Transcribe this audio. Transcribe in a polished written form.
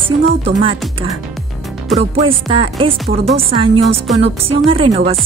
Automática. Propuesta es por 2 años con opción a renovación.